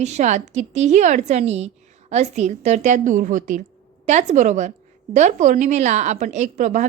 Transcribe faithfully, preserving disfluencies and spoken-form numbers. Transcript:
आयुष्यात कितीही अडचणी असतील तर त्या दूर होतील. त्याचबरोबर दर पौर्णिमेला आपण एक प्रभावी.